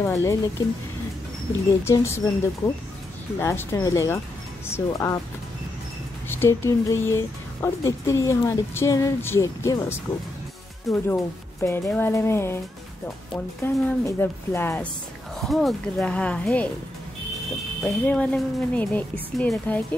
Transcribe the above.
वाले, लेकिन लेजेंड्स बंदे को लास्ट में मिलेगा। सो आप स्टे ट्यून रहिए और देखते रहिए हमारे channel jet gamers को। तो जो पहले वाले में है तो उनका नाम इधर फ्लैश हो रहा है। तो पहले वाले में मैंने इन्हें इसलिए रखा है कि।